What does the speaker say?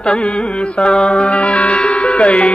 सा।